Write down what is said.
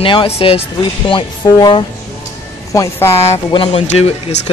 Now it says 3.4.5, but what I'm going to do is, because